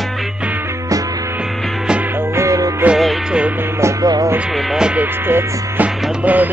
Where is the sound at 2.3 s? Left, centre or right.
Right.